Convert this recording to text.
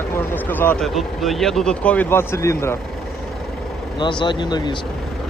Можна сказати, тут є додаткові два циліндра на задню навіску.